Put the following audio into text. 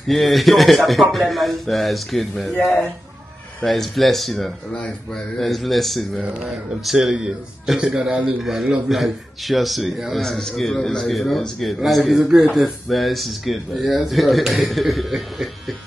Yeah. Jokes a problem and That is good, man. Yeah. That is blessed, you know. Life, man. That is blessing, man. Yeah. I'm telling you. Just gotta live, man. Love life. Trust me. this Yeah, man. is good. It's Love life, good. You know? It's good. Life is the greatest. Man, this is good, man. Yes, bro.